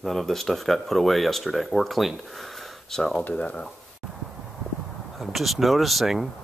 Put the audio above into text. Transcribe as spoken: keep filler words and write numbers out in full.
None of this stuff got put away yesterday or cleaned. So I'll do that now. I'm just noticing